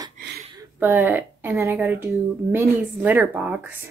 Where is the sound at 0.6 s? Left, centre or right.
Centre.